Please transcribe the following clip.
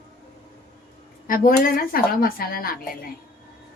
हा बोललं ना, सगळा मसाला लागलेला आहे.